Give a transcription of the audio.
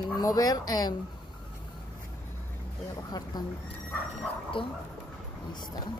Mover, voy a bajar tantito. Ahí está.